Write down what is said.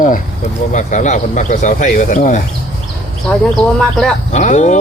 เพิ่นบ่มักสาวลาวเพิ่นมักแต่สาวไทยว่าซั่น สาวหยังก็บ่มักแล้ว อ้า โอ้